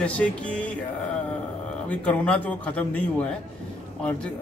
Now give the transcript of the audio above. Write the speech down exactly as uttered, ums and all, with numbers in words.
जैसे कि अभी कोरोना तो ख़त्म नहीं हुआ है और।